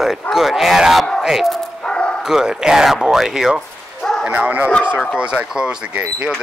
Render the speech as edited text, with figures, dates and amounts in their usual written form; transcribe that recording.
Good, good, atta, hey, good, atta boy, heel. And now another circle as I close the gate. Heel.